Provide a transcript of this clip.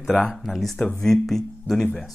Entrar na lista VIP do universo.